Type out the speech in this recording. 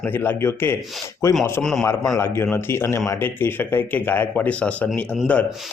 નથી લાગ્યો કે કોઈ મોસમનો માર પણ લાગ્યો નથી. અને માટે જ કહી શકાય કે ગાયકવાડી શાસનની અંદર.